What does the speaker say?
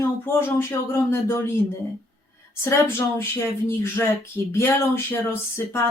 Płożą się ogromne doliny, srebrzą się w nich rzeki, bielą się rozsypane.